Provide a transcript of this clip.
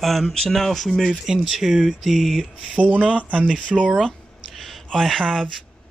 So now if we move into the fauna and the flora, I have